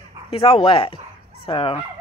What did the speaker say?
He's all wet, so.